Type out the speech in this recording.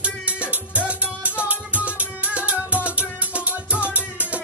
سی، ایہناں ظالماں نے واسی پا چھوڑی۔